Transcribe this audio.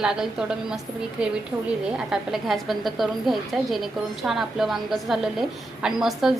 लागेल तेवढं मी मस्तपैकी ग्रेव्ही ठेवलेली आहे. आता आपल्याला गॅस बंद करून घ्यायचा आहे, जेणेकरून छान आपलं वांगं झालेलं आहे आणि मस्त.